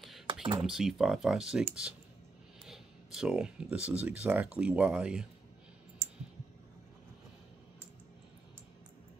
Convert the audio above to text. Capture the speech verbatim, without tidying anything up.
P M C five five six. So this is exactly why.